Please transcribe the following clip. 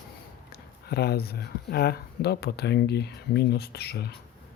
Razy e do potęgi minus 3.